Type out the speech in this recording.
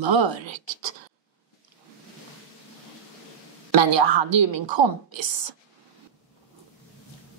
Mörkt. Men jag hade ju min kompis.